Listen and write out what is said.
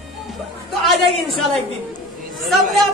तो आ जाएगी इंशाल्लाह एक दिन। सबने।